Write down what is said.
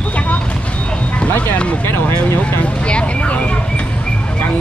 Lấy cho anh một cái đầu heo nha Út Trân. Dạ em. Cân.